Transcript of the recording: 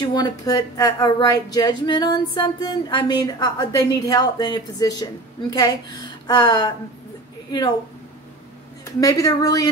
You want to put a right judgment on something. I mean, they need help. They need a physician, okay? You know, maybe they're really